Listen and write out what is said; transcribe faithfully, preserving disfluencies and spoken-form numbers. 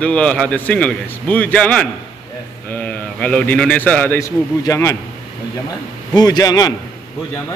Abdullah ada single guys, bujangan. Yes. Uh, kalau di Indonesia ada ismu bujangan. Bujangan? Bujangan. Bujangan.